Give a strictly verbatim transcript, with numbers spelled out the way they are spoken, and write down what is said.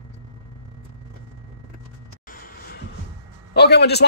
Okay, I just